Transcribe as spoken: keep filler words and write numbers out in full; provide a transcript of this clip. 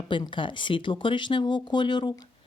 Крапинка світло-коричневого кольору.